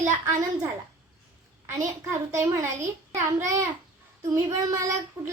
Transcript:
तिला आनंद झाला आणि खारुताई म्हणाली, रामराया, तुम्ही पण मला कुठला